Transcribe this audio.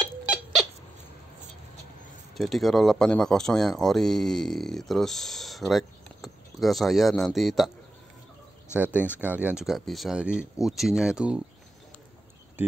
Jadi kalau 850 yang ori terus rek ke saya, nanti tak setting sekalian juga bisa. Jadi ujinya itu di